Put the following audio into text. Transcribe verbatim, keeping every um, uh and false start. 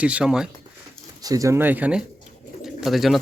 সময়, সেই জন্য এখানে তাদের জন্য।